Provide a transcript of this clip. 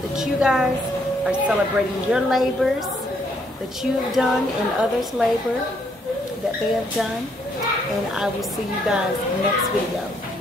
That you guys are celebrating your labors that you've done and others' labor that they have done. And I will see you guys next video.